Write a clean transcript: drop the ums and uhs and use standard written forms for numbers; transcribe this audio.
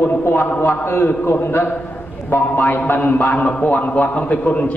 4000 វត្ត អឺ គុណទៅ បោះបាយបិណ្ឌបាន 1000 វត្តហ្នឹងទៅគុណ។